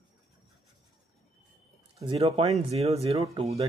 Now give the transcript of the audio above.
0.002. The